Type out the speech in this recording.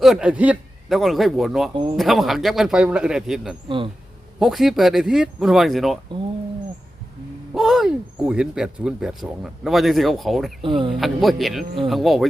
อิ้นไอ้ทิศแต่ก่อนเคยบวชเนาะ โอ้ แต่ว่าหักจับกันไฟมันเอิ้นไอ้ทิศนั่น เออ 648ไอ้ทิศมันว่าจังซี่เนาะ โอ้ โอ้ยกูเห็น80 82นั่นแล้วว่าจังซี่เขานะ เออ หังบ่เห็น เออ หังเว้าไป